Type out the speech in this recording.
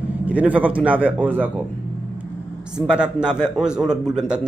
Kite nou fè kòb tounen avè 11 ankò. Si m pa ta tounen avè 11, on lòt boul pè m ta tounen.